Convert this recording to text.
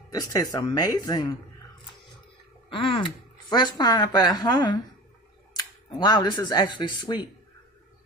This tastes amazing. Fresh pineapple at home. Wow, this is actually sweet.